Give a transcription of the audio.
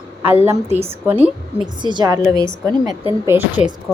అల్లం తీసుకొని మిక్సీ జార్లో వేసుకొని మెత్తని పేస్ట్ చేసుకోవాలి.